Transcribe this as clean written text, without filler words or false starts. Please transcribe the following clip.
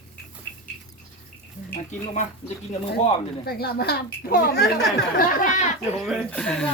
มากินลงมามันจะกินกับมือพ่อมันเลย แบ่งละมาพ่อมัน เดี๋ยวผมเลย